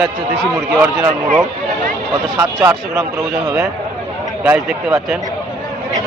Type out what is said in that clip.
হচ্ছে দেশি মুরগি, অরিজিনাল মোরগ, কত 700-800 গ্রাম করে ওজন হবে। গাইজ দেখতে পাচ্ছেন।